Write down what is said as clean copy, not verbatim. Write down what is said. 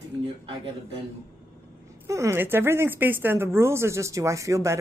I gotta bend. It's everything's based on the rules is just, do I feel better?